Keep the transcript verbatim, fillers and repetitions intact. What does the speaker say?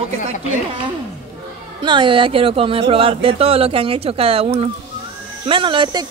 No, yo ya quiero comer, probar de todo lo que han hecho cada uno. Menos lo de este.